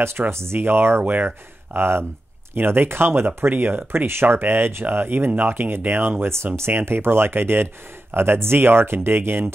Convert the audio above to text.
Kestros ZR, where you know, they come with a pretty sharp edge. Even knocking it down with some sandpaper like I did, that ZR can dig in.